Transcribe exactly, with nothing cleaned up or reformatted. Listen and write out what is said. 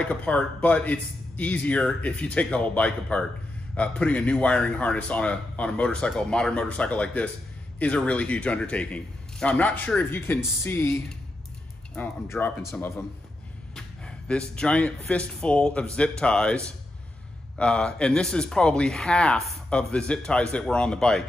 Apart, but it's easier if you take the whole bike apart. Uh, putting a new wiring harness on a, on a motorcycle, a modern motorcycle like this, is a really huge undertaking. Now, I'm not sure if you can see, oh, I'm dropping some of them, this giant fistful of zip ties. Uh, and this is probably half of the zip ties that were on the bike.